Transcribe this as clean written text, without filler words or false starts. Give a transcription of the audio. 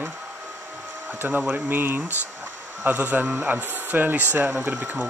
I don't know what it means, other than I'm fairly certain I'm going to become a